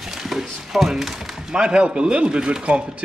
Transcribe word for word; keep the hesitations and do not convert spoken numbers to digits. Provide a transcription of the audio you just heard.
It's probably might help a little bit with competition.